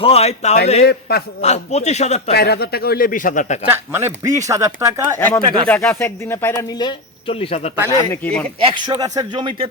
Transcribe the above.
হয় তাহলে 25,000 টাকা। 4,000 টাকা হইলে 20,000 টাকা। মানে 20,000 টাকা একটা এমন দুইটা গাছ একদিনে পায়রা নিলে 40,000 টাকা। তাহলে আপনি কি 100 গাছের জমিতে।